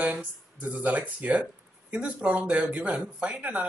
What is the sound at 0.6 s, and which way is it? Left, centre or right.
Speech, centre.